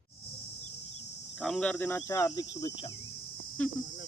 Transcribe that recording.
कामगार दिनाच्या हार्दिक शुभेच्छा.